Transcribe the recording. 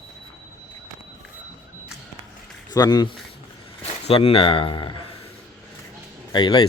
ส่วนไอ้ไลฟ์